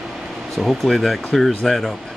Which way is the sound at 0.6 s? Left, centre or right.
Centre.